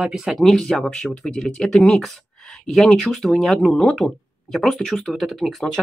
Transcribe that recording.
Описать нельзя вообще вот выделить. Это микс. Я не чувствую ни одну ноту, я просто чувствую вот этот микс. Но вот сейчас